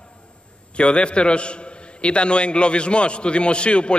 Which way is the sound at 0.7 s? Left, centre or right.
Left.